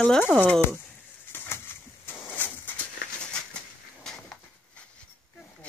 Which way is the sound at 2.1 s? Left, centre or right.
Left.